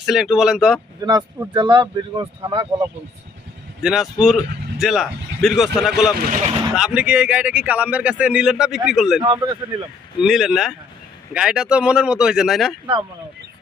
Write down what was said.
আসছিলেন একটু বলেন তো। দিনাজপুর জেলা, বীরগঞ্জ থানা, গোলাপগঞ্জ। দিনাজপুর জেলা, বীরগঞ্জ থানা, গোলাপগঞ্জ। তা আপনি কি এই গাড়িটা কি কালামের কাছ থেকে নিলেন না বিক্রি করলেন? আমার কাছে নিলাম। নিলেন না? গাড়িটা তো মনের মতো হয়েছে, তাই না? না, মনে হয়।